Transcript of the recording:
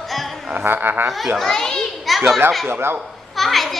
อ่าฮะอ่าฮะเกือบแล้ว เกือบแล้วเกือบแล้ว พอหายใจ